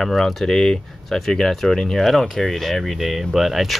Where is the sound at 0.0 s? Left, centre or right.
Centre.